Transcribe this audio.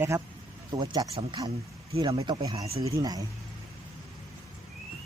นะครับ ตัวจักรสำคัญที่เราไม่ต้องไปหาซื้อที่ไหน